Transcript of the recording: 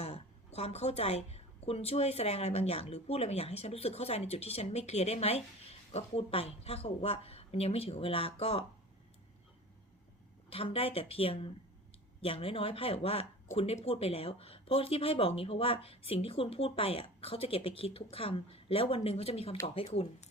ความเข้าใจ คุณช่วยแสดงอะไรบางอย่าง หรือพูดอะไรบางอย่างให้ฉันรู้สึกเข้าใจในจุดที่ฉันไม่เคลียร์ได้ไหม ก็พูดไป ถ้าเขาบอกว่ามันยังไม่ถึงเวลาก็ ทำได้แต่เพียง อย่างน้อยๆไพ่บอกว่าคุณได้พูดไปแล้ว เพราะที่ไพ่บอกนี้เพราะว่าสิ่งที่คุณพูดไปอ่ะเขาจะเก็บไปคิดทุกคำแล้ววันหนึ่งเขาจะมีคำตอบให้คุณ